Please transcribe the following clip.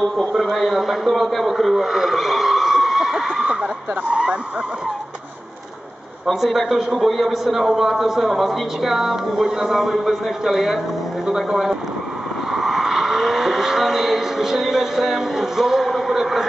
Poprvé je na takto velkém okruhu, jako je Brno. On se i tak trošku bojí, aby se neomlátil svého mazlíčka, původně na závody vůbec nechtěl jet, je to takové. Dušan je zkušeným jezdcem, už dlouhou dobu reprezentuje.